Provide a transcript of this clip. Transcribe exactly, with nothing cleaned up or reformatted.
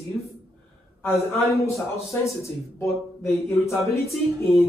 As animals are also sensitive, but the irritability in